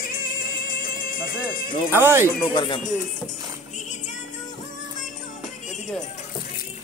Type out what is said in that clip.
ভাই। নৌকার গান। এদিকে।